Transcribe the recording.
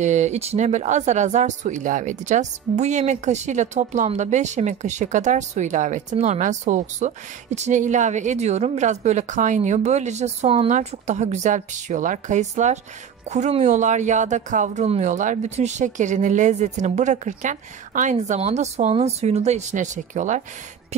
İçine böyle azar azar su ilave edeceğiz. Bu yemek kaşığıyla toplamda 5 yemek kaşığı kadar su ilave ettim. Normal soğuk su. İçine ilave ediyorum. Biraz böyle kaynıyor. Böylece soğanlar çok daha güzel pişiyorlar. Kayısılar kurumuyorlar, yağda kavrulmuyorlar. Bütün şekerini, lezzetini bırakırken aynı zamanda soğanın suyunu da içine çekiyorlar.